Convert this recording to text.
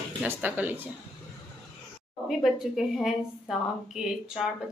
नाश्ता कर लीजिए। अभी बज चुके हैं शाम के 4 बजे।